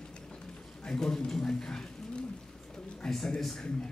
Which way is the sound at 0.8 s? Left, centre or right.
Centre.